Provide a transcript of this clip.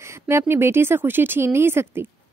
मैं अपनी बेटी से खुशी छीन नहीं सकती।